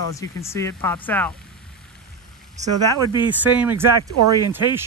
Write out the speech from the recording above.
As you can see, it pops out. So that would be same exact orientation.